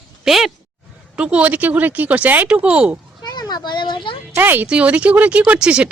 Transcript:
পেট। টুকু ওদিকে ঘুরে কি করছে? এই টুকু, এই তুই ওদিকে ঘুরে কি করছিস? এটা?